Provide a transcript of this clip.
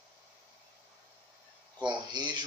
Com rijo.